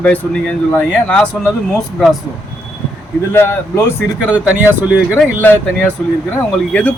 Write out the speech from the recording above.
சொன்னீங்கன்னு சொல்லாங்க. நான் சொன்னது மோஸ் பிராசோ. இதில் ப்ளவுஸ் இருக்கிறது தனியாக சொல்லியிருக்கிறேன், இல்லாத தனியாக சொல்லியிருக்கிறேன். உங்களுக்கு எது